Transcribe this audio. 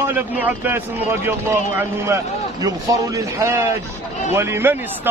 قال ابن عباس رضي الله عنهما: يغفر للحاج ولمن.